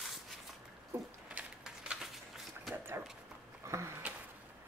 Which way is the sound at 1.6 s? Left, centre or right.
Centre.